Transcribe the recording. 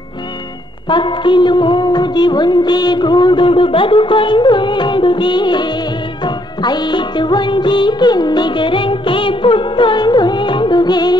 ಪಕ್ಕಿಲು ಮೂಜಿ ಒಂಜೇ ಗೂಡುಡು ಬದುಕೊಂದುಂಡುಗೆ, ಐಟು ಒಂಜಿ ಕಿನ್ನಿಗರಂಕೆ ಪುಟ್ಟೊಂದುಂಡುಗೆ.